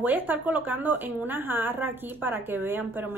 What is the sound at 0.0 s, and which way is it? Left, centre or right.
A woman's voice, centre.